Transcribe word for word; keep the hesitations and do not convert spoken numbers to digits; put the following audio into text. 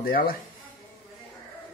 Dela.